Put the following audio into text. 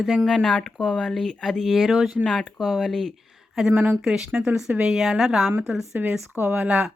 విధంగా నాటుకోవాలి, అది ఏ రోజు నాటుకోవాలి, అది మనం కృష్ణ తులసి వేయాలా, రామ తులసి వేసుకోవాలా?